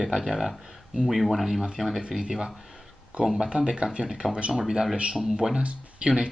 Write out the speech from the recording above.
Detallada, muy buena animación en definitiva, con bastantes canciones que aunque son olvidables son buenas y una